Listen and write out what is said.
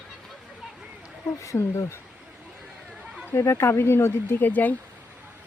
খুব সুন্দর। তো এবার কাবেরী নদীর দিকে যাই।